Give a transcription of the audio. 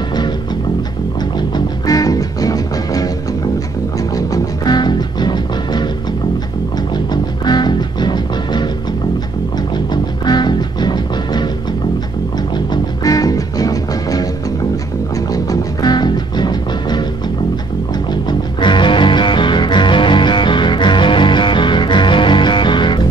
(no speech)